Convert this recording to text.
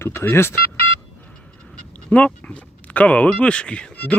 Tutaj jest. No, kawałek łyżki.